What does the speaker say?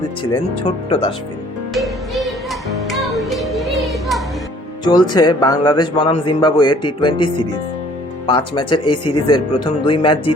দিচ্ছিলেন ছোট্ট তাসফিন। চলছে বাংলাদেশ বনাম জিম্বাবুয়ে টি-20 সিরিজ। 5 ম্যাচের এই সিরিজের প্রথম দুই ম্যাচ।